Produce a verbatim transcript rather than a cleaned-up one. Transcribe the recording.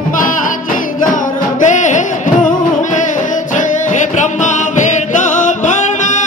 બ્રહ્માજી ગરબે ઘૂમે છે. બ્રહ્મા વેદ.